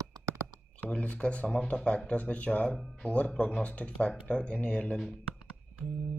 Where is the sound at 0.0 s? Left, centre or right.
Right.